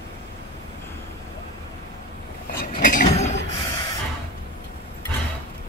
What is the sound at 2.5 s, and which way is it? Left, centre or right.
Clink, left.